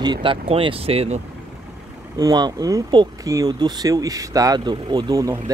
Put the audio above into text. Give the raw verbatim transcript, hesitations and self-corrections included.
De estar conhecendo uma, um pouquinho do seu estado ou do Nordeste.